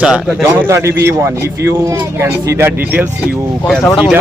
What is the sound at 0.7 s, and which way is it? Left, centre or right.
Speech, right.